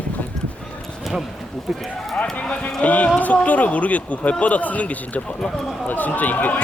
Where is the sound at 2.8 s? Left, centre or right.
Left.